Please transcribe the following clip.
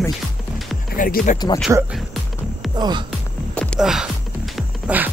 Me. I gotta get back to my truck. Oh.